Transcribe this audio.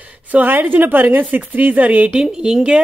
So ஹைட்ரஜனை பாருங்கள், 6 3 are 18. இங்கே.